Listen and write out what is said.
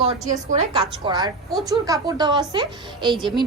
Gorgeous করে কাজ করা, আর প্রচুর কাপড় দেওয়া আছে। এই যে।